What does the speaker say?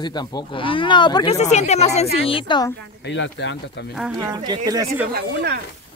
Sí, tampoco. No, porque se siente más sencillito. Ahí las plantas también. Ajá. ¿Qué le decía? Laguna.